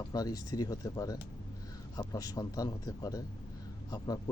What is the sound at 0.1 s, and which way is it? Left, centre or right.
Speech, centre.